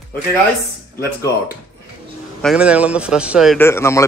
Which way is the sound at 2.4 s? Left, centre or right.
Centre.